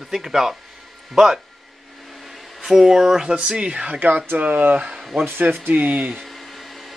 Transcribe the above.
To think about. But for, let's see, I got 150.